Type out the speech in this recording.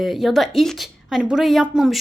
Ya da ilk hani burayı yapmamış.